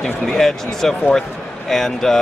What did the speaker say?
From the edge and so forth, and